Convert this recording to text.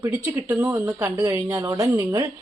പിടിച്ചു കിട്ടുന്നു എന്ന് കണ്ടു കഴിഞ്ഞാൽ ഉടൻ നിങ്ങൾ